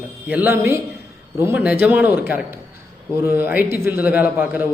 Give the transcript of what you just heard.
எல்லாமே ரொம்ப நிஜமான ஒரு கேரக்டர். ஒரு ஐடி ஃபீல்டில் வேலை பார்க்குற.